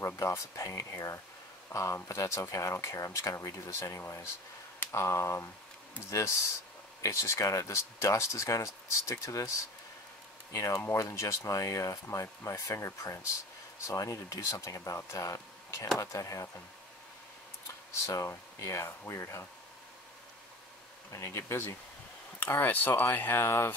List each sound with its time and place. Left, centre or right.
0.0 s speech: left
2.0 s speech: left
4.0 s speech: left
4.9 s speech: left
6.0 s speech: left
11.0 s speech: left
13.8 s speech: left
18.0 s speech: left
21.1 s speech: left
22.5 s speech: left